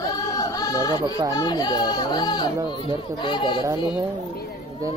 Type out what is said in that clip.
मेरे का पप्पा आने नहीं दे रहा था, मतलब इधर से बहुत झगड़ालू है इधर।